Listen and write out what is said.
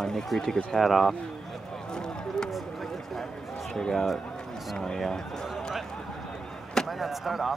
Nick Reed took his hat off. Check out. Oh yeah. Might not start off.